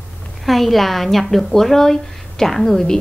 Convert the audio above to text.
Hay là nhặt được của rơi, trả người bị.